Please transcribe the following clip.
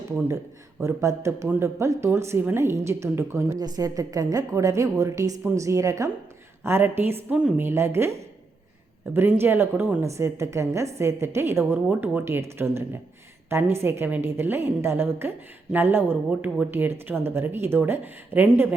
பூண்டு ஒரு 10 பூண்டு பல், தோல் சீவன இஞ்சி துண்டு கொஞ்சம் சேர்த்துக்கங்க. கூடவே 1 டீஸ்பூன் சீரகம், அரை டீஸ்பூன் மிளகு, பிரிஞ்சால கூட ஒன்று சேர்த்துக்கங்க. சேர்த்துட்டு இதை ஒரு ஓட்டு ஓட்டி எடுத்துகிட்டு வந்துடுங்க. தண்ணி சேர்க்க வேண்டியதில்லை. இந்த அளவுக்கு நல்லா ஒரு ஓட்டு ஓட்டி எடுத்துகிட்டு வந்த பிறகு இதோட 2